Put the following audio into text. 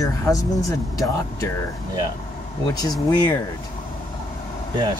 Your husband's a doctor. Yeah. Which is weird. Yeah.